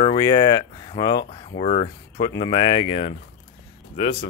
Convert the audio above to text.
Where are we at? Well, we're putting the mag in. This,